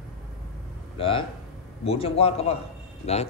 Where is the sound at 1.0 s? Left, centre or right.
Centre.